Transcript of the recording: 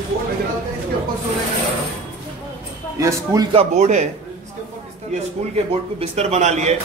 ये स्कूल का बोर्ड है, ये स्कूल के बोर्ड को बिस्तर बना लिए।